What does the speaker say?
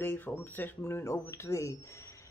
Leven om 6 minuten over 2.